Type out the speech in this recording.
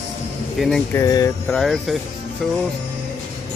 Tienen que traerse sus